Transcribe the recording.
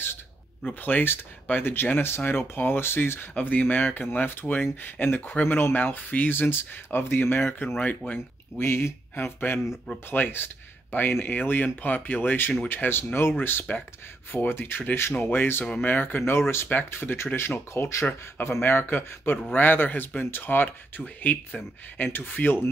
Replaced by the genocidal policies of the American left wing and the criminal malfeasance of the American right wing. We have been replaced by an alien population which has no respect for the traditional ways of America, no respect for the traditional culture of America, but rather has been taught to hate them and to feel